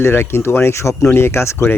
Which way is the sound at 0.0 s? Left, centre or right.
Left.